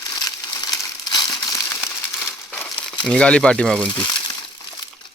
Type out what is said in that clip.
निघाली पाठीमागून ती.